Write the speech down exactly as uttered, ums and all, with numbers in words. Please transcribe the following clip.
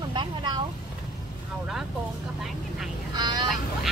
Mình bán ở đâu? Hồi đó cô có bán cái này á. À. Bán.